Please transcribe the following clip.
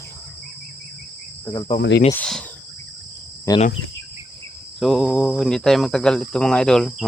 Tagal pa malinis. Yan o. So hindi tayo magtagal ito mga idol.